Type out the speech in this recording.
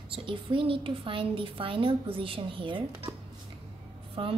So if we need to find the final position here, from